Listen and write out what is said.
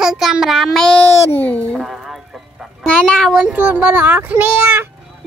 ធ្វើកាមេរ៉ាមែនថ្ងៃណាវិញជួនបងប្អូនគ្នា។